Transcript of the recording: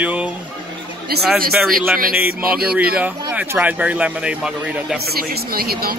Raspberry lemonade margarita. It's raspberry lemonade margarita, definitely. Citrus mojito.